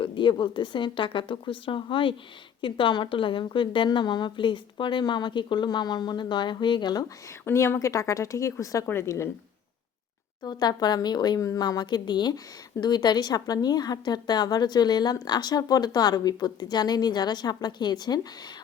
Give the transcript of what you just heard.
দিয়ে বলতেছে টাকা তো খুচরা হয়, কিন্তু আমার তো লাগে। আমি কই দেন না মামা প্লিজ। পরে মামা কী করলো, মামার মনে দয়া হয়ে গেল, উনি আমাকে টাকাটা ঠিকই খুচরা করে দিলেন। তো তারপর আমি ওই মামাকে দিয়ে দুই তারি শাপলা নিয়ে হাঁটতে হাঁটতে আবারও চলে এলাম। আসার পরে তো আরও বিপত্তি, জানেনই যারা শাপলা খেয়েছেন।